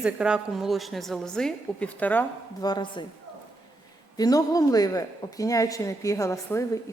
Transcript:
Раку молочної залози у 1,5-2 рази. Віно глумливе, оп'яняючий напій галасливий.